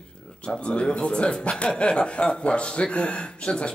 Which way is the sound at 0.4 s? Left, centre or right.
Left.